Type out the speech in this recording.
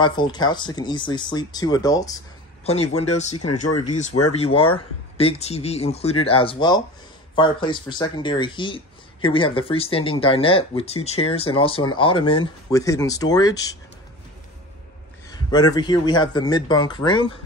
Five-fold couch that can easily sleep two adults. Plenty of windows so you can enjoy your views wherever you are. Big TV included as well. Fireplace for secondary heat. Here we have the freestanding dinette with two chairs and also an ottoman with hidden storage. Right over here we have the mid-bunk room.